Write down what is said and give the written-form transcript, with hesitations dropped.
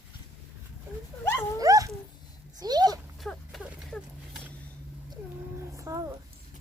See?